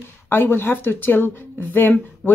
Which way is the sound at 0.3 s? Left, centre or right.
Left.